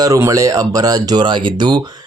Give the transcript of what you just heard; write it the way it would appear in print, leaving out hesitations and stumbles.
ಮಳೆ ಅಬ್ಬರ ಜೋರಾಗಿದ್ದು.